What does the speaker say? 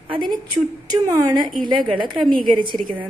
അതിന് ചുറ്റുമാണ് ഇലകൾ ക്രമീകരിച്ചിരിക്കുന്നത്.